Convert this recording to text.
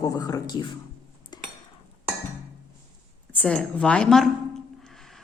Років. Це Ваймар.